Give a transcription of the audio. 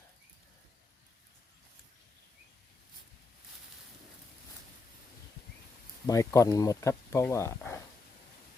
ใบก่อนหมดครับ เพราะว่า